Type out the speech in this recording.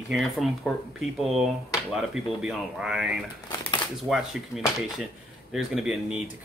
Hearing from people. A lot of people will be online. Just watch your communication. There's going to be a need to